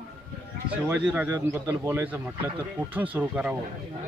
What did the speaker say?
शिवाजी राजांबद्दल बोलायचं म्हटलं तर कुठून सुरू करावं?